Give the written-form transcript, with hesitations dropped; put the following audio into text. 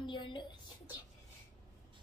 Your nose. Okay.